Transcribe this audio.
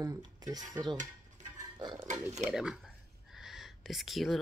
This little, let me get him. This cute little